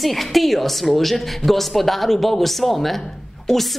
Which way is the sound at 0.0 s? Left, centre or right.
Centre.